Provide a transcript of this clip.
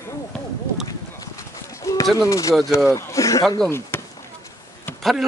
저는 방금 8일.